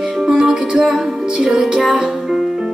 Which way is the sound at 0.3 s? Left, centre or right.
Right.